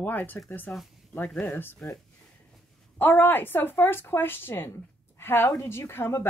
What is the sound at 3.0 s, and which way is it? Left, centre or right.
A woman's voice, left.